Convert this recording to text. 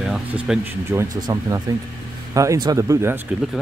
Suspension joints or something, I think. Inside the boot, that's good. Look at